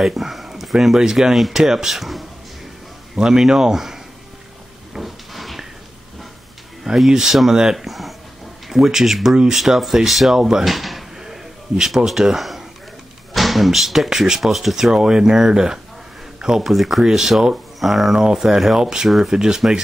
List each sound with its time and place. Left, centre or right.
0.0 s speech: centre
3.2 s speech: centre
4.9 s a sound: centre
6.8 s a sound: centre
7.1 s speech: centre
7.7 s speech: centre
9.8 s speech: centre
11.1 s a sound: centre
12.1 s speech: centre
14.9 s speech: centre
18.1 s speech: centre
19.0 s speech: centre
19.3 s speech: centre